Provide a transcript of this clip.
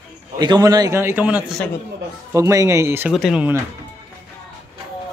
Ikaw muna sasagot. Huwag maingay, sagutin mo muna.